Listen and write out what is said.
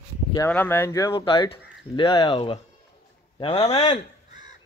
Camera man जो है वो काइट ले आया होगा। Camera man.